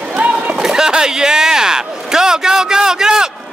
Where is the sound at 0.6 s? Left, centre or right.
Centre.